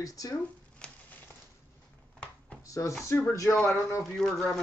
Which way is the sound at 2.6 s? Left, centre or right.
Left.